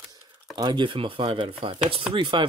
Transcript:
I give him a 5 out of 5. That's 3 5